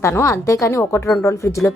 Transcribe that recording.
అంతేకాని 1-2 రోజులు ఫ్రిడ్జ్లో.